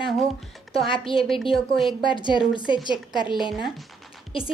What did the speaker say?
हो तो आप ये वीडियो को एक बार ज़रूर से चेक कर लेना। इसी।